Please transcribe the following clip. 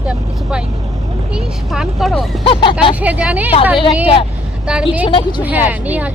আমি কিছু পাইনি। ইস, ফান করো, কারণ সে জানে তার মেয়ে, তাদের একটা কিছু তার মেয়ে না কিছু নিয়ে আসবে। হ্যাঁ, নিয়ে।